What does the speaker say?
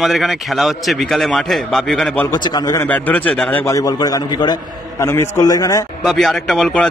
আমাদের এখানে খেলা হচ্ছে বিকালে মাঠে। বাপি ওখানে বল করছে, কানু এখানে ব্যাট ধরেছে। দেখা যাক বাপি বল করে কানু কি করে। কানু মিস করলো এখানে। বাপি আরেকটা বল করার।